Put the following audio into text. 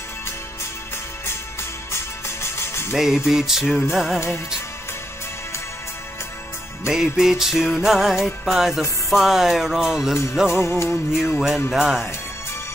Maybe tonight, by the fire all alone, you and I.